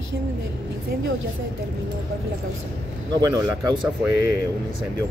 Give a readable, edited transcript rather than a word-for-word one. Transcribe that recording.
Origen del incendio ya se determinó cuál fue la causa? No, bueno, la causa fue un incendio.